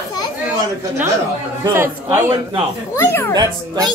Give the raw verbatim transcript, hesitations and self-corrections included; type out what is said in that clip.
You want to cut the head off. No, I wouldn't. No. That's that's.